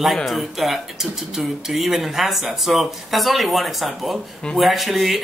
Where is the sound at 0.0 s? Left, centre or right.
Centre.